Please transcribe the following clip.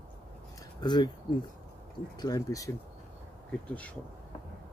Also ein klein bisschen geht das schon.